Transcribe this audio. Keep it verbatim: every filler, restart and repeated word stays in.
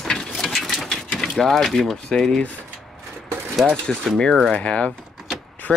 Gotta be Mercedes. That's just a mirror I have.